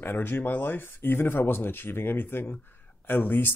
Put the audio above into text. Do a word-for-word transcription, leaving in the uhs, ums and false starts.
Energy in my life. Even if I wasn't achieving anything, at least.